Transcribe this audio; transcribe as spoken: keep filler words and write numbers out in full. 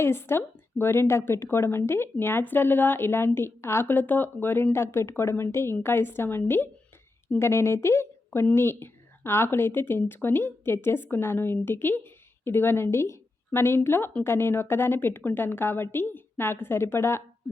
ఇష్టం గోరింటాకు పెట్టుకోవడం అంటే. న్యాచురల్గా ఇలాంటి ఆకులతో గోరింటాకు పెట్టుకోవడం అంటే ఇంకా ఇష్టం అండి. ఇంకా నేనైతే కొన్ని ఆకులైతే తెంచుకొని తెచ్చేసుకున్నాను ఇంటికి. ఇదిగోనండి, మన ఇంట్లో ఇంకా నేను ఒక్కదానే పెట్టుకుంటాను కాబట్టి నాకు సరిపడా.